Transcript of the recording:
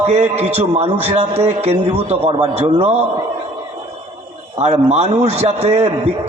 কিছু মানুষের হাতে কেন্দ্রীভূত করবার জন্য, আর মানুষ যাতে।